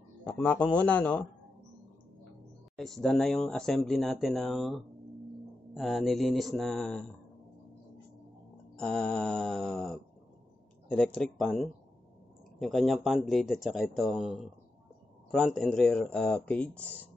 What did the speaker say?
Takma ko muna, no? Guys, done na yung assembly natin ng nilinis na electric fan. Yung kanyang fan blade at saka itong front and rear cage.